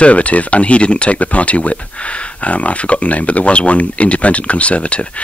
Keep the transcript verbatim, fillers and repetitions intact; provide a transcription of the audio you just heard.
Conservative, and he didn't take the party whip. Um, I've forgotten the name, but there was one independent Conservative.